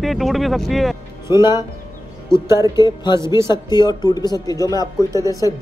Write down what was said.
टूट भी सकती है। सुना, उतर के फंस भी सकती है और टूट भी सकती है। जो मैं आपको इतने देर से।